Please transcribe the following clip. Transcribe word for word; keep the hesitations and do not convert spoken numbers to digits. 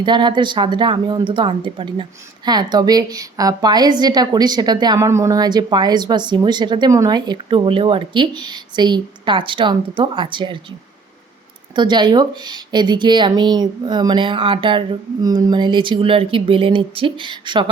দিদার হাতের স্বাদটা আমি অন্তত আনতে পারি না। হ্যাঁ, তবে পায়েস যেটা করি সেটাতে আমার মনে হয় যে পায়েস বা সিমুই সেটাতে মনে হয় একটু হলেও আর কি সেই টাচটা অন্তত আছে আর কি। তো যাই হোক, এদিকে আমি মানে আটার মানে লেচিগুলো আর কি বেলে নিচ্ছি। সকাল।